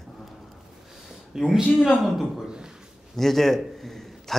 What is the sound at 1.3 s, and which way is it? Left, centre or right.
A man's voice, centre.